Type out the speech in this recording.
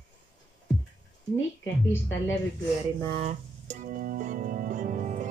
Nikke, pistä levy pyörimää.